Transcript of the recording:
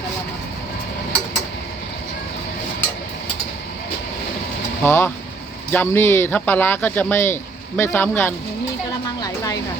อ๋อ ยำนี่ถ้าปลาร้าก็จะไม่ซ้ำกัน หนูมีกะละมังหลายใบค่ะ